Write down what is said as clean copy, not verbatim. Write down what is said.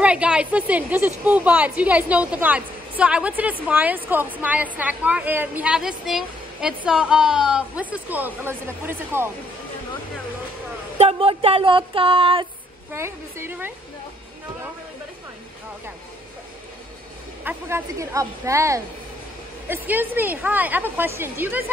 All right, guys, listen, this is Food Vibes. You guys know the vibes. So I went to this Maya's called Maya Snack Bar, and we have this thing. It's what's this called, Elizabeth? What is it called? The Mocha Locas. Right? Am I saying it right? No. No, not really, but it's fine. Oh, okay. I forgot to get a bev. Excuse me. Hi, I have a question. Do you guys